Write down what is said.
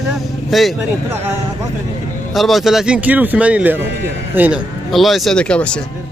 اي 80 طلع 34 كيلو. 34 كيلو و80 ليرة. اي نعم. الله يسعدك يا أبو حسين.